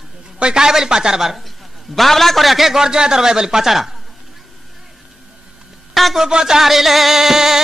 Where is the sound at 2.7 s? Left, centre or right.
Right.